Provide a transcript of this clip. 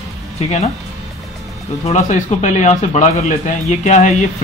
ठीक है ना। तो थोड़ा सा इसको पहले यहाँ से बड़ा कर लेते हैं। ये क्या है, ये।